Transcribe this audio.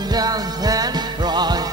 Down and cry.